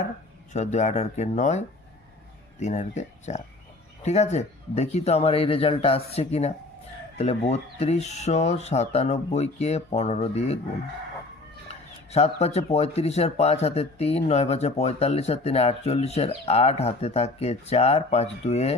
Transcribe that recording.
6 2 8 আর কে 9, 3 আর কে 4। ঠিক আছে, দেখি তো আমার এই রেজাল্টটা আসছে কি না। তাহলে 3297কে 15 দিয়ে গুণ, 7 5-এ 35-এর 5 হাতে 3, 9 5-এ 45-এর 3 48-এর 8 হাতে থাকে 4, 5 2-এ।